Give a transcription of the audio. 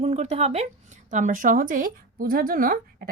গুণ করতে হবে। তো আমরা সহজেই বোঝার জন্য একটা